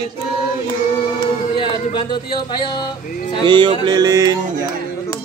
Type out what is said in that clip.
To you. Ya, dibantu tiup, ayo. Tiup lilin. Ya.